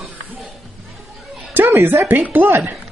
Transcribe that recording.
Tell me, is that pink blood?